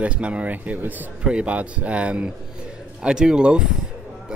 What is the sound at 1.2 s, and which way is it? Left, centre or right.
Speech, right.